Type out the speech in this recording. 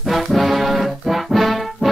(no speech)